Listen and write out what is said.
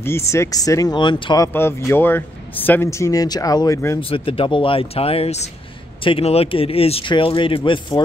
V6 sitting on top of your 17-inch alloyed rims with the double wide tires. Taking a look, it is trail rated with 4